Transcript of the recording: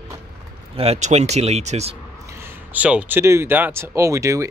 20 litres. So to do that, all we do